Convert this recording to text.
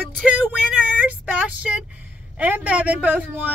Two winners, Bastian and Bevin both won.